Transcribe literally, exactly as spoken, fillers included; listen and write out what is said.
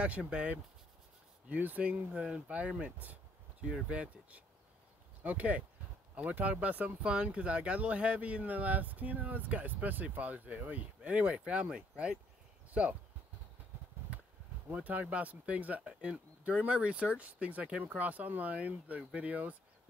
Action, babe. Using the environment to your advantage. Okay, I want to talk about something fun because I got a little heavy in the last, you know, it's got, especially Father's Day. Oh, anyway, family, right? So, I want to talk about some things that in during my research, things I came across online, the videos.